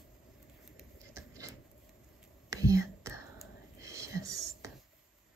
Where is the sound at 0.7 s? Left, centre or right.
Centre.